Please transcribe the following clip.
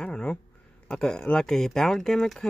I don't know, like a battle gimmick.